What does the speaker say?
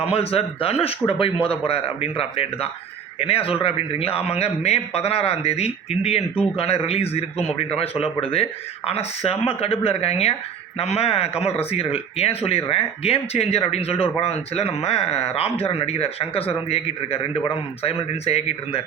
Kamal sir Dhanush கூட போய் மோத போகிறார் அப்படின்ற அப்டேட் தான். என்னையா சொல்கிற அப்படின்றீங்களா? ஆமாங்க, மே 16ஆம் தேதி இந்தியன் 2க்கான ரிலீஸ் இருக்கும் அப்படின்ற மாதிரி சொல்லப்படுது. ஆனால் செம்ம கடுப்பில் இருக்காங்க நம்ம கமல் ரசிகர்கள். ஏன் சொல்லிடுறேன், கேம் சேஞ்சர் அப்படின்னு சொல்லிட்டு ஒரு படம் வந்துச்சுல, நம்ம ராம் சரண் நடிக்கிறார், சங்கர் சார் வந்து இயக்கிட்டு இருக்கார். ரெண்டு படம் சைமல்டேனியஸாக இயக்கிட்டு இருந்தார்.